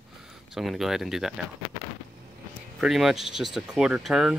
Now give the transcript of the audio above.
So I'm going to go ahead and do that now. Pretty much just a quarter turn.